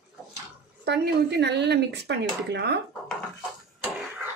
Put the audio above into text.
தண்ணி ஊற்றி நல்லா மிக்ஸ் பண்ணி விட்டுக்கலாம்.